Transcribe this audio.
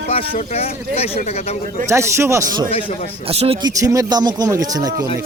500 টাকা, 400 টাকা দাম করতে। 400-500। আসলে কি সিমের দামও কমে গেছে নাকি অনেক?